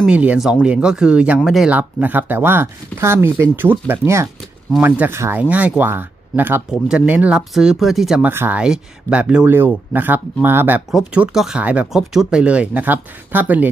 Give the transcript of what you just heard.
มีเหรียญ2เหรียญก็คือยังไม่ได้รับนะครับแต่ว่าถ้ามีเป็นชุดแบบเนี้ยมันจะขายง่ายกว่านะครับผมจะเน้นรับซื้อเพื่อที่จะมาขายแบบเร็วๆนะครับมาแบบครบชุดก็ขายแบบครบชุดไปเลยนะครับถ้าเป็นเหรียญ